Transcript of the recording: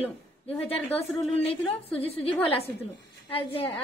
2010ରୁ loan ନେଇଥିଲୁ, ସୁଝି ସୁଝି ଭଲ ଆସୁଥିଲୁ।